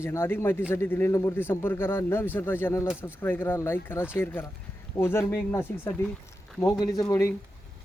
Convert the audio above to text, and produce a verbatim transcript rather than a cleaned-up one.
अधिक माहितीसाठी दिलेल्या नंबरवरती संपर्क करा. न विसरता चॅनलला सबस्क्राईब करा, लाईक करा, शेअर करा. Ozar MiG नाशिकसाठी मोहगणीचं loading.